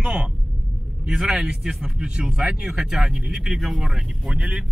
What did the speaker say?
Но Израиль, естественно, включил заднюю, хотя они вели переговоры, они поняли.